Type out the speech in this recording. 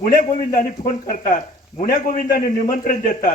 गुण्या गोविंदाने phone करतात, गुण्या गोविंदाने निमंत्रण देतात.